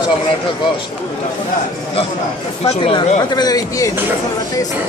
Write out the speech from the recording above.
Siamo un'altra cosa. No, Fate vedere i piedi, ma sono la testa.